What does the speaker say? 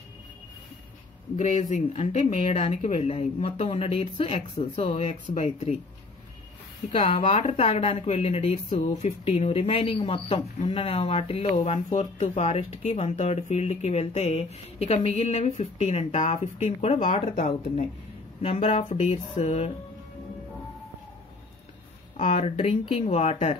Grazing అంటే మేయడానికి వెళ్ళాయి. మొత్తం ఉన్న deers X, so X by 3. ఇక వాటర్ తాగడానికి వెళ్ళిన డీర్స్ 15. రిమైనింగ్ మొత్తం ఉన్న వాటిల్లో 1/4 ఫారెస్ట్కి, 1/3 ఫీల్డ్కి వెళ్తే ఇక మిగిలినవి 15 అంట. ఆ 15 కూడా water తాగుతున్నాయి. Number of deers are drinking water.